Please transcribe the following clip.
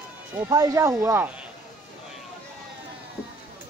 我拍一下虎啊。